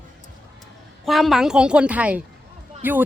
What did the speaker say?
ความหวังของคนไทย อยู่